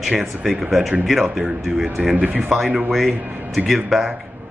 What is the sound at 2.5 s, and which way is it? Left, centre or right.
Speech, centre.